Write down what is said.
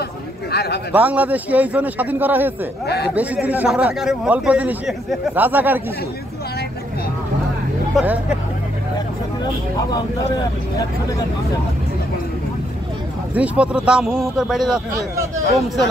বাংলাদেশ কি এই জন্য স্বাধীন করা হয়েছে যে বেশি জিনিস আমরা অল্প জিনিস? রাজাকার কিছু। হ্যাঁ? জিনিসপত্রের দাম হু হু করে বেড়ে যাচ্ছে, কমছে না।